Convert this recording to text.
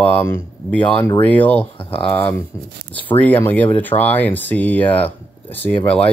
BeyondReal, it's free. I'm gonna give it a try and see if I like.